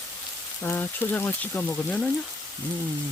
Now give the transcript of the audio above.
아, 초장을 찍어 먹으면은요.